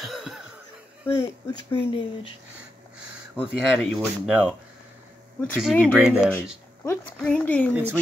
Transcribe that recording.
Wait, what's brain damage? Well, if you had it, you wouldn't know. Because you'd be brain damaged. What's brain damage? It's when